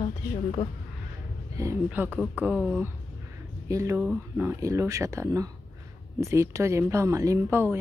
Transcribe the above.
Thì chúng có em lo cô ilu nó ilu sát nó gì cho em lo mà lim bao.